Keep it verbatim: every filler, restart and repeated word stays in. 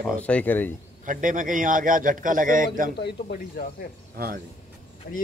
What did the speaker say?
हाँ सही करे जी। खड्डे में कहीं आ गया, झटका लगा एकदम तो बढ़ी जा फिर। हाँ जी।